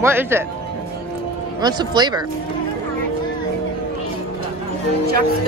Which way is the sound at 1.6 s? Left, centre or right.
Centre.